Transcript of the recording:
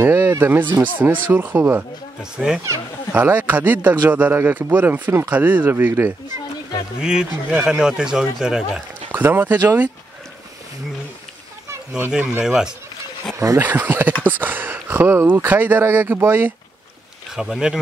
دمی زمستونی سور خوبه. علی قدید دک جا درگه که برم فیلم قدید را بگیره. قدید میگه خانه آته جاوید درگه. کدام آته جاوید؟ لاله ملایواس. لاله ملایواس. خب، او کی درگه که بایی؟ خبر.